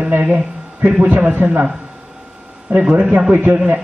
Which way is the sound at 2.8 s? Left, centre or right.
Right.